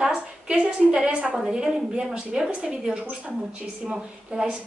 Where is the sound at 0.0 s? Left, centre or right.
Centre.